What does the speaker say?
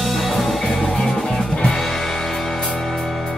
(no speech)